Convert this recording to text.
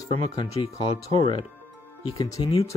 From a country called Taured. He continued to